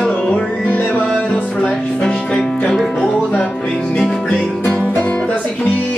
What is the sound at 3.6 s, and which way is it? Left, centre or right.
Music, centre.